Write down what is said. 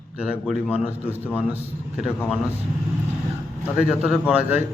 যারা গরিব মানুষ, দুস্থ মানুষ, খেটে খাওয়া মানুষ, তাদের যতটা পারা যায়।